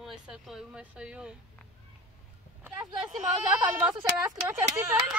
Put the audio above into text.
سر توی و یو. دست دستی مازیار تا لباسش عوض کنم کثیفه.